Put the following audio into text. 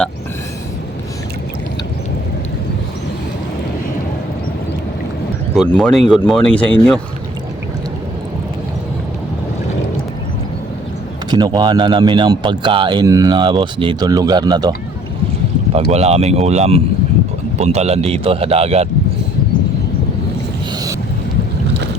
Good morning sa inyo. Kinukuha na namin ang pagkain, mga boss, dito lugar na to. Pag wala kaming ulam, punta lang dito sa dagat.